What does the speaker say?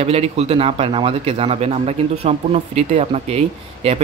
Apple ID খুলতে না পারেন আমাদেরকে জানাবেন, আমরা কিন্তু সম্পূর্ণ ফ্রিতে আপনাকে এই অ্যাপেল।